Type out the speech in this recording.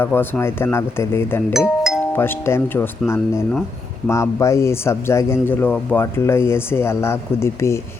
కోసం అయితే నాకు తెలియదండి, ఫస్ట్ టైం చూస్తున్నాను నేను. మా అబ్బాయి సబ్జా గింజలు బాటిల్లో వేసి ఎలా కుదిపి.